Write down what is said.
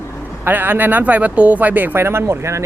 อันนั้นไฟประตูไฟเบรกไฟน้ำมันหมดแค่นั้น